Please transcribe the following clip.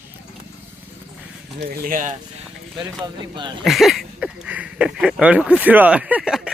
પેલી પબ્લિક. ઓલો કૂતરો આવે.